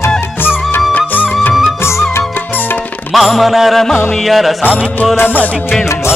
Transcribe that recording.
மாமனார மாமியார சாமி போல மதிக்கணும்.